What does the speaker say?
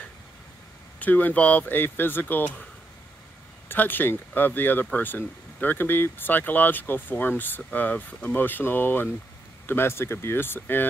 to involve a physical touching of the other person. There can be psychological forms of emotional and domestic abuse, and